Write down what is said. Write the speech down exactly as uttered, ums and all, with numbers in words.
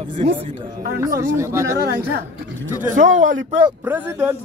Anunua rungu, mimi nalala njaa. So walipe president.